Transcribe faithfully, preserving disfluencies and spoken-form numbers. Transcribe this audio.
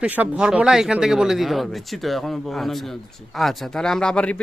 সব ফর্মুলা এখান থেকে বলে দিতে পারবেন। দিচ্ছি তো এখন অনেক দিচ্ছি। আচ্ছা, তাহলে আমরা আবার রিপিট।